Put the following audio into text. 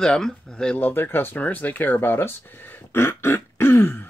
Them. They love their customers. They care about us.